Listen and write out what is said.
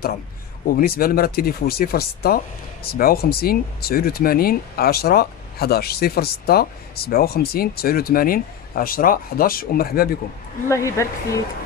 الترام. وبالنسبة لنمره التليفون 06 57 89 10 11، 06 57 89 10 11، ومرحبا بكم. الله يبارك فيك.